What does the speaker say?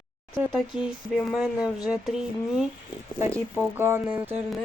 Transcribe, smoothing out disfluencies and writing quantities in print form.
такий собі, в мене вже 3 дні такий поганий інтернет.